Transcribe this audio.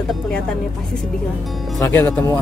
Tetap kelihatannya pasti sedih lah. Terakhir ketemu.